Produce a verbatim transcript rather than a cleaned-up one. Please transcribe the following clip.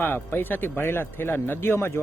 પૈસાથી ભરેલા થેલા નદીઓમાં જોવા.